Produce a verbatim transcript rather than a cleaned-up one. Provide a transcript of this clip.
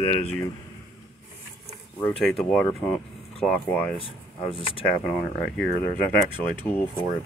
That is, you rotate the water pump clockwise. I was just tapping on it right here. There's actually a tool for it.